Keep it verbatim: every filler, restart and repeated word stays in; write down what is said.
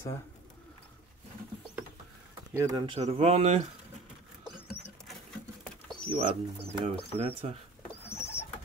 Jeden czerwony i ładny na białych plecach.